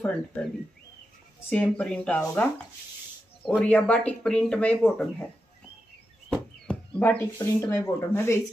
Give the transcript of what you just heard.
Front पे भी same print आओगा। और यह बाटिक प्रिंट में बॉटम है, बाटिक प्रिंट में बॉटम है।